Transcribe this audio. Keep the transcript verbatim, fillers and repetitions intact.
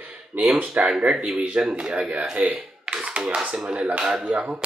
Name standard division दिया गया है। इसको यहाँ से मैंने लगा दिया हूँ।